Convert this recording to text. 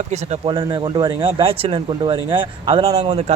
Setup போலன்னு கொண்டு வரீங்க, பேட்ச் இல்லைன்னு கொண்டு வரீங்க. அதெல்லாம் நாங்கள் வந்து.